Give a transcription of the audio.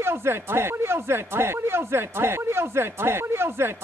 What the hell's that 10? What the hell's that 10? What the hell's that 10? What the hell's that 10? What the hell's that?